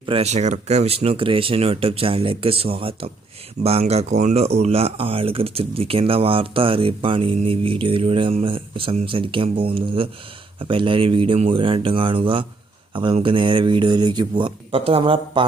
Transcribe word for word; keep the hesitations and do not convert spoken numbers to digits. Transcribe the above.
പ്രേക്ഷകർക്ക് Vishnu creation YouTube ചാനലിലേക്ക് സ്വാഗതം. ബാങ്ക് അക്കൗണ്ട് ഉള്ള ആളുകൾ ശ്രദ്ധിക്കേണ്ട വാർത്താ അറിയിപ്പാണ് ഇന്ന് ഈ വീഡിയോയിലൂടെ നമ്മൾ സംസാരിക്കാൻ പോകുന്നത്. അപ്പോൾ എല്ലാവരും വീഡിയോ മുഴുവനായിട്ടും കാണുക. അപ്പോൾ നമുക്ക് നേരെ വീഡിയോയിലേക്ക് പോവാം. ഇപ്പോഴത്തെ നമ്മുടെ.